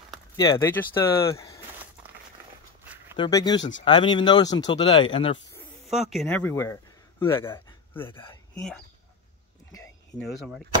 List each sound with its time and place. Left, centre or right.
0.4 s speech: centre
3.2 s speech: centre
5.9 s speech: centre
8.1 s speech: centre
9.7 s a sound: centre
10.2 s speech: centre